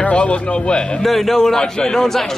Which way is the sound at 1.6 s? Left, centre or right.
Left.